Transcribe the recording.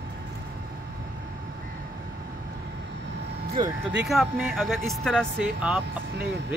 Good. तो देखा आपने, अगर इस तरह से आप अपने।